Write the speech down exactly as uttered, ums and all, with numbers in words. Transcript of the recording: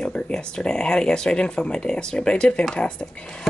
Yogurt yesterday. I had it yesterday. I didn't film my day yesterday, but I did fantastic.